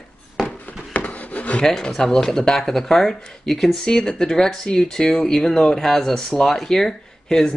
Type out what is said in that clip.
Okay, let's have a look at the back of the card. You can see that the DirectCU II, even though it has a slot here, is